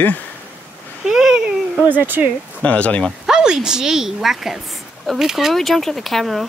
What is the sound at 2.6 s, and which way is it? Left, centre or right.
Speech, left.